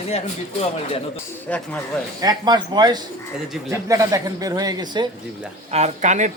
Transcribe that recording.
এখন বিট করবো আমার নতুন 1 মাস বয়স। 1 মাস বয়স। এই যে জিবলা। জিবলাটা দেখেন বের হয়ে গেছে। জিবলা। আর কানের।